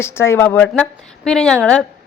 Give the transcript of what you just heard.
ഇഷ്ടമായി ബാബുവേട്ടന്. പിന്നെ ഞങ്ങൾ